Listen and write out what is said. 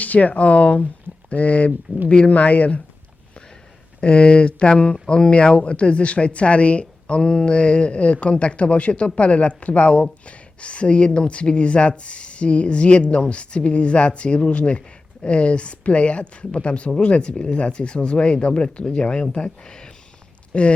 O Bill Mayer. Tam on miał, to jest ze Szwajcarii, on kontaktował się, to parę lat trwało, z jedną z cywilizacji różnych z Plejad, bo tam są różne cywilizacje, są złe i dobre, które działają tak.